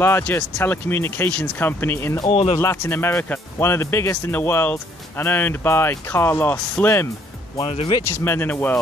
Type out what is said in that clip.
Largest telecommunications company in all of Latin America, one of the biggest in the world, and owned by Carlos Slim, one of the richest men in the world.